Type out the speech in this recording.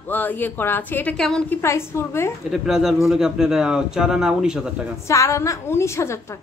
ইয়ে করা আছে। এটা কেমন কি প্রাইস পড়বে? এটা প্রাইস আসবে হলো কি আপনার 4 আনা 19,000 টাকা। 4 আনা 19,000 টাকা।